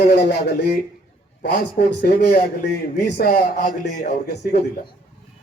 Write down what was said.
ಗಳಲ್ಲಾಗಲಿ, passport ಸೇವೆ ಆಗಲಿ, visa ಆಗಲಿ ಅವ್ರಿಗೆ ಸಿಗೋದಿಲ್ಲ.